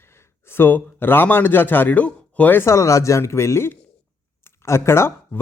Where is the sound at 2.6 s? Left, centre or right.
Left.